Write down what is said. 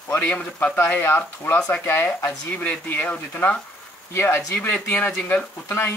और ये मुझे पता है यार थोड़ा सा क्या है अजीब रहती है, और जितना ये अजीब रहती है ना जिंगल, उतना ही।